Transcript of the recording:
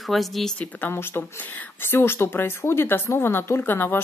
Воздействий, потому что все, что происходит, основано только на вашем.